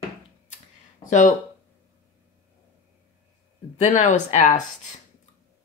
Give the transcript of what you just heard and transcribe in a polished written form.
So then I was asked,